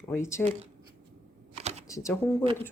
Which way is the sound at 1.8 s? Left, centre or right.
Centre.